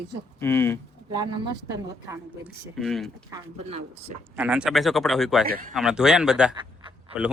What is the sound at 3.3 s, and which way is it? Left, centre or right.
Speech, centre.